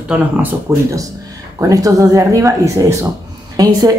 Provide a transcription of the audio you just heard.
Tonos más oscuritos. Con estos dos de arriba hice eso. Me hice